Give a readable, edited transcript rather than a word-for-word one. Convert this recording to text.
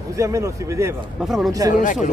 Così almeno si vedeva. Ma fra, ma non ti segue nessuno.